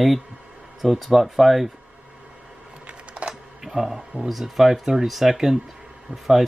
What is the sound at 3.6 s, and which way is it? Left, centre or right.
Music, centre.